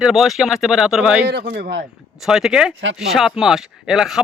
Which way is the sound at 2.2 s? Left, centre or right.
Centre.